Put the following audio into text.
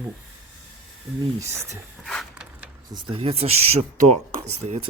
Місці. Здається, що так. Здається,